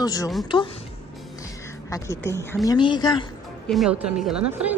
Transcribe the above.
Junto. Aqui tem a minha amiga e a minha outra amiga lá na frente.